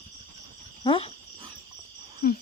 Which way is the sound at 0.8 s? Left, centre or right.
Centre.